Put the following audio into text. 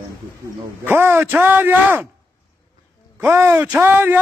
Քոչարյան! Քոչարյան!